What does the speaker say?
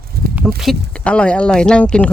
น้ำพริกอร่อยอร่อยนั่งกิน